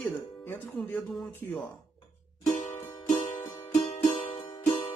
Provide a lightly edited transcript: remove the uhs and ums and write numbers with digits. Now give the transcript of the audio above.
Entra com o dedo 1 aqui, ó.